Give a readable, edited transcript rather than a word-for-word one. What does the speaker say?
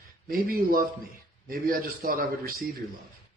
Maybe you loved me. Maybe I just thought I would receive your love.